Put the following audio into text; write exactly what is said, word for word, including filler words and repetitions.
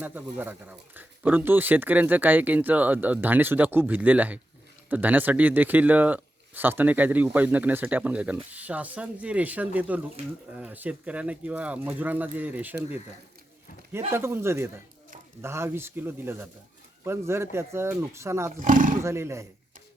गुजारा करावा. परंतु शेतकऱ्यांचं काही काहींचं अ, धान्यसुद्धा खूप भिजलेलं आहे, तर धान्यासाठी देखील अ, शासनाने काहीतरी उपाययोजना करण्यासाठी आपण काय करणार? शासन जे रेशन देतो लो- अ, शेतकऱ्यांना किंवा मजुरांना जे रेशन देतं, हे तटपुंज देतं, दहा वीस किलो दिलं जातं. पण जर त्याचं नुकसान आज भरपूर झालेलं आहे.